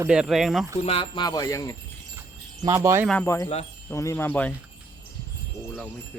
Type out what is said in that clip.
แดดแรงเนาะ คุณมาบ่อยยังเนี่ย มาบ่อย มาบ่อย เหรอ ตรงนี้มาบ่อย โอ้ เราไม่เคย